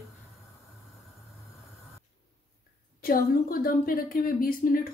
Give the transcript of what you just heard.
चावलों को दम पे रखे हुए 20 मिनट।